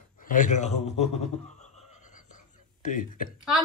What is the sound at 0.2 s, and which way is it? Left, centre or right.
Speech, left.